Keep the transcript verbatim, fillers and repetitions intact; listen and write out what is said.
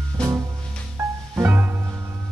(no speech)